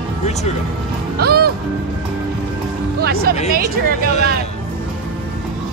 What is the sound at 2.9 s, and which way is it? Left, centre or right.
Speech, right.